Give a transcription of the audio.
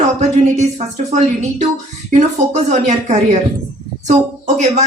Opportunities, first of all, you need to focus on your career. So okay,